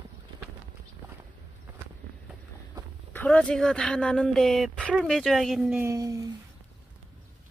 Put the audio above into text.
도라지가 다 나는데 풀을 매줘야겠네.